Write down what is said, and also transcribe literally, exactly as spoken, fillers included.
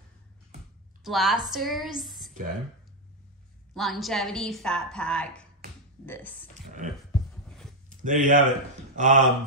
Blasters. Okay. Longevity, Fat Pack, this. All right. There you have it. Um,